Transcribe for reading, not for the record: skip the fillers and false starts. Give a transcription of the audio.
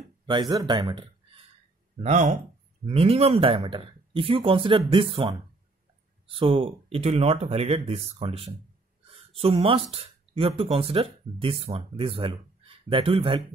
Riser diameter. Now minimum diameter, if you consider this one, so it will not validate this condition. So must you have to consider this one, this value that will